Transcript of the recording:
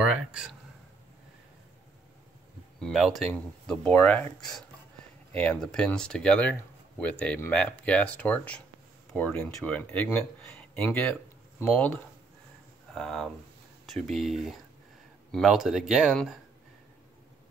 Borax, melting the borax and the pins together with a MAPP gas torch poured into an ingot mold to be melted again.